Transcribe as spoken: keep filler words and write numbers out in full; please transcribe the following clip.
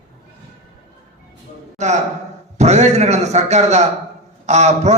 ಪ್ರಯೋಜನಗಳನ್ನು ಸರ್ಕಾರದ ಆ, ಪ್ರೋ.